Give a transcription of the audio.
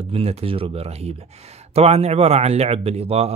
لنا تجربة رهيبة. طبعا عبارة عن لعب بالإضاءة.